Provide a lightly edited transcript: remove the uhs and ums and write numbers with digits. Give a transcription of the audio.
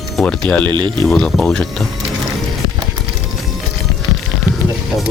वरती आलेले, ही बघा, पाहू शकता.